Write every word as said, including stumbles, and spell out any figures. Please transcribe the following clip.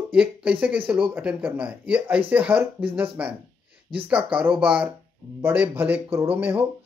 ये कैसे कैसे लोग अटेंड करना है? ये ऐसे हर बिजनेसमैन जिसका कारोबार बड़े भले करोड़ों में हो।